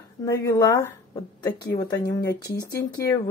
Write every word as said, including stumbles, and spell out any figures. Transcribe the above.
Навела. Вот такие вот они у меня чистенькие.